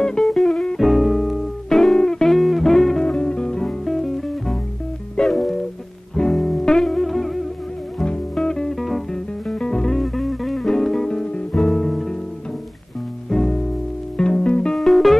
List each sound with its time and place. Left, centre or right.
0.0 s music: centre
3.1 s music: centre
3.8 s music: centre
8.0 s music: centre
9.5 s music: centre
11.1 s guitar: centre
13.3 s music: centre
14.1 s music: centre
14.8 s music: centre